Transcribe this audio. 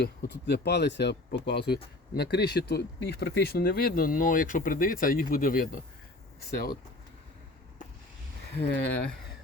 Отут де палець, я показую. На криші то їх практично не видно, але якщо придивитися, їх буде видно. Все от.